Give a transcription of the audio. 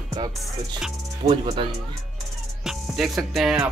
का कुछ पोज बता दीजिए। देख सकते हैं आप।